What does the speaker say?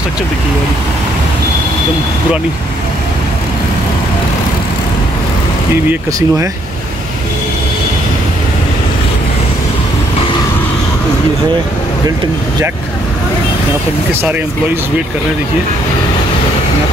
Structure देखिए वाली एकदम पुरानी। ये भी एक कसिनो है। तो ये है डेल्टन जैक, यहाँ पर इनके सारे एम्प्लॉयज़ वेट कर रहे हैं। देखिए यहाँ।